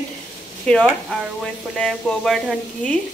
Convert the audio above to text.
ক্ষীৰত আৰু এইফালে গোবৰ্ধন ঘি।